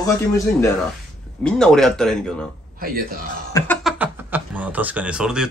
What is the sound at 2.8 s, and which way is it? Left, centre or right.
Speech, right.